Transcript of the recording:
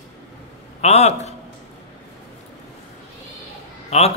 आँख। आँख।